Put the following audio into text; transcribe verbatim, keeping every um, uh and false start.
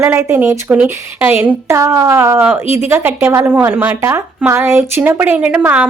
అయితే నేర్చుకుని ఆ, ఎంత ఇదిగా కట్టేవాళ్ళము అనమాట. మా చిన్నప్పుడు ఏంటంటే మా.